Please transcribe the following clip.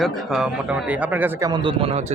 হোক, মোটামুটি আপনার কাছে কেমন দুধ মনে হচ্ছে?